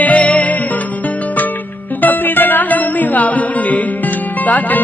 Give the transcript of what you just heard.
အဖေစကားမမေ့ပါဘူးလေသား။